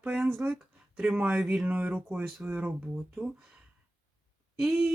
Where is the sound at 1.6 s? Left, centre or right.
Centre.